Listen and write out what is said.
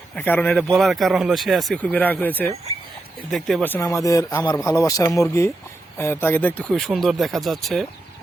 কারণ এটা বলার কারণ হলো সে আজকে খুবই রাগ হয়েছে। দেখতে পাচ্ছেন আমার ভালোবাসার মুরগি, তাকে দেখতে খুবই সুন্দর দেখা যাচ্ছে।